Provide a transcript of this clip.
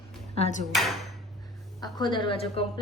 આ જુઓ, આખો દરવાજો કમ્પ્લીટ.